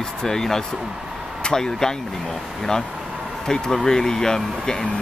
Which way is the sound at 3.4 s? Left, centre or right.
Centre.